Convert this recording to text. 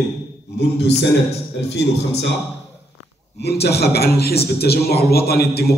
منذ سنة 2005، منتخب عن حزب التجمع الوطني الديمقراطي.